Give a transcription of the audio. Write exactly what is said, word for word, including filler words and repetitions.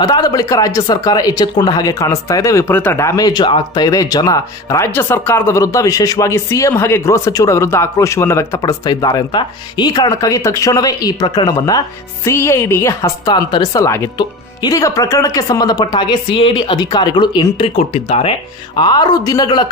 ಅದಾದ ಬಳಿಕ ರಾಜ್ಯ ಸರ್ಕಾರ ಎಚ್ಚೆತ್ತುಕೊಂಡ ಹಾಗೆ ಕಾಣಿಸ್ತಾ ಇದೆ. ವಿಪರೀತ ಡ್ಯಾಮೇಜ್ ಆಗ್ತಾ ಇದೆ. ಜನ ರಾಜ್ಯ ಸರ್ಕಾರದ ವಿರುದ್ಧ, ವಿಶೇಷವಾಗಿ ಸಿಎಂ ಹಾಗೆ ಗೃಹ ಸಚಿವರ ವಿರುದ್ಧ ಆಕ್ರೋಶವನ್ನು ವ್ಯಕ್ತಪಡಿಸ್ತಾ ಇದ್ದಾರೆ ಅಂತ. ಈ ಕಾರಣಕ್ಕಾಗಿ ತಕ್ಷಣವೇ ಈ ಪ್ರಕರಣವನ್ನ ಸಿಐಡಿಗೆ ಹಸ್ತಾಂತರಿಸಲಾಗಿತ್ತು. ಇದೀಗ ಪ್ರಕರಣಕ್ಕೆ ಸಂಬಂಧಪಟ್ಟ ಹಾಗೆ ಸಿಐಡಿ ಅಧಿಕಾರಿಗಳು ಎಂಟ್ರಿ ಕೊಟ್ಟಿದ್ದಾರೆ. ಆರು ದಿನಗಳ